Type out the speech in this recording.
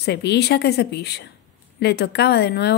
Cepilla que cepilla. Le tocaba de nuevo.